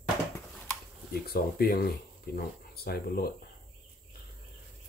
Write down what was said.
ອີກສອງປ່ຽງນີ້ພີ່ນ້ອງ ໃສ່ໄປໂລດ.